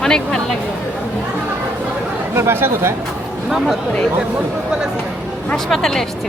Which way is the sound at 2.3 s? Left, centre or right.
Right.